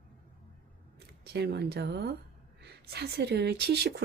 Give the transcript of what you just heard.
제일 먼저 사슬을 79.